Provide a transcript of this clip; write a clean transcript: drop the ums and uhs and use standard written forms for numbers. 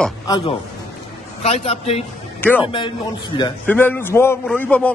Also, Preisupdate. Genau. Wir melden uns wieder. Wir melden uns morgen oder übermorgen.